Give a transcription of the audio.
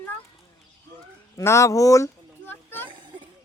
না, ভুল।